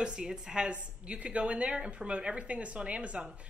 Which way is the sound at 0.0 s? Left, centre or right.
Right.